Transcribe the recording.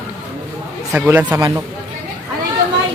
Sagulan sa manok.